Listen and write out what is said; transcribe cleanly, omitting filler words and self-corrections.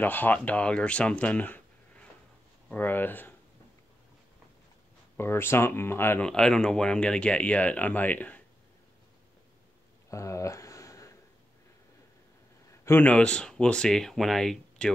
A hot dog or something, or something. I don't know what I'm gonna get yet. I might, who knows? We'll see when I do.